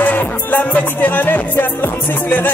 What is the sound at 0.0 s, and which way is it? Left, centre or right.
Music, left.